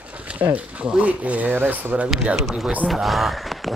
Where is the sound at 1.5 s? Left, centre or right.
Right.